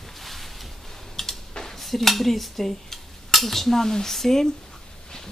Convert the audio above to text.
Серебристый, толщина 0,7.